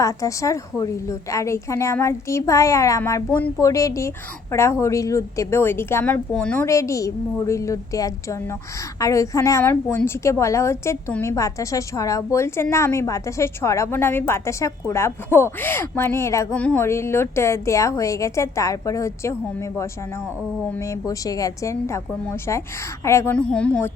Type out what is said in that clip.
বাতাসার হরিলুট। আর এখানে আমার দিভাই আর আমার বোনপো রেডি, ওরা হরিলুট দেবে। ওইদিকে আমার বোনও রেডি হরিলুট দেওয়ার জন্য। আর ওইখানে আমার বোনঝিকে বলা হচ্ছে তুমি বাতাসা ছড়াও, বলছে না আমি বাতাসা ছড়াবো না, আমি বাতাসা কুড়াবো। মানে এরকম হরিলুট দেওয়া হয়ে গেছে। তারপরে হচ্ছে হোমে বসানো, হোমে বসে গেছেন ঠাকুরমশাই। আর এখন হোম হচ্ছে।